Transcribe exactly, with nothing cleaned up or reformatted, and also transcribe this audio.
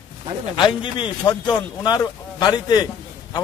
আইনজীবী সজ্জন, ওনার বাড়িতে।